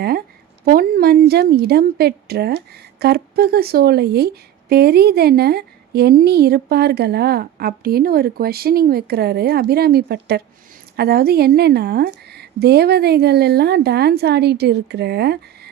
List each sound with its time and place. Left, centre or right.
0.6 s a woman's voice: right